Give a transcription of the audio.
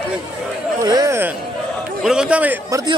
Muy bien. Bueno, contame, partido.